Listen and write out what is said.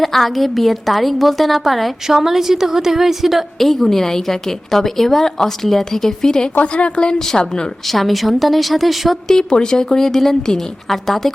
আগে বিয়ের তারিখ বলতে না পারায় সমালোচিত হতে হয়েছিল এই গুণী নায়িকাকে। তবে এবার অস্ট্রেলিয়া থেকে ফিরে কথা রাখলেন শাবনূর। স্বামী সন্তানের সাথে সত্যিই পরিচয় করিয়ে দিলেন তিনি, আর তাতে।